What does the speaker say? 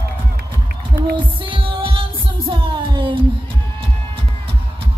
And we'll see you around sometime.